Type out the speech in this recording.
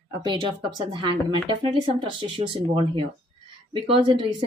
A Page of Cups and the Hanged Man. Definitely some trust issues involved here. Because in recent